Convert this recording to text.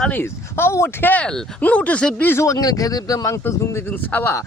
Hotel notice bisu angel khede mangta sung de sawa.